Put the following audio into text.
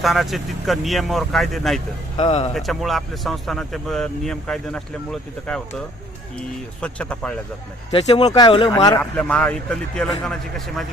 संस्थानाचे तितकं नियमावर कायदे नाहीत. त्याच्यामुळं आपल्या संस्थानाचे नियम कायदे नसल्यामुळं तिथं काय होतं की स्वच्छता पाळल्या जात नाही. त्याच्यामुळे काय होलं आणि आपल्या इथली तेलंगणाची कशी माहिती.